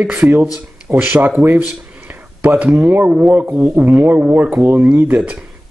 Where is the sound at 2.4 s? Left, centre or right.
Right.